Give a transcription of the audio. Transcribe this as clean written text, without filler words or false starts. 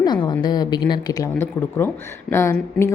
நாங்கள் வந்து பிகினர் கிட்டில் வந்து கொடுக்குறோம். நீங்கள்.